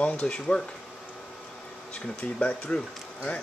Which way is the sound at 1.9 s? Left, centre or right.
Left.